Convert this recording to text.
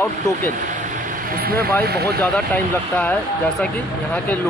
Token, उसमें भाई बहुत ज़्यादा टाइम लगता है। जैसा कि यहाँ के।